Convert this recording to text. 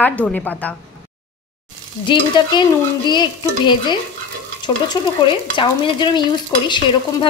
আর ধনে পাতা। ডিমটাকে নুন দিয়ে একটু ভেজে ছোট ছোট করে চাউমিনের যেরকম ইউজ করি সেরকমভাবে।